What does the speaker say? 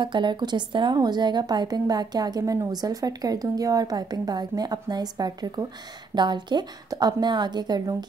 Colour कुछ इस तरह हो जाएगा। पाइपिंग बैग के आगे मैं नोज़ल फिट कर दूँगी और पाइपिंग बैग में अपना इस बैटर को डाल के तो अब मैं आगे कर लूँगी।